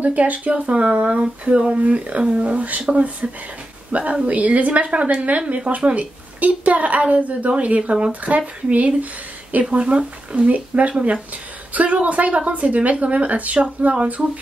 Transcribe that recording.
De cache-cœur, enfin un peu en je sais pas comment ça s'appelle. Bah oui, les images parlent d'elles-mêmes, mais franchement on est hyper à l'aise dedans, il est vraiment très fluide et franchement on est vachement bien. Ce que je vous conseille par contre, c'est de mettre quand même un t-shirt noir en dessous.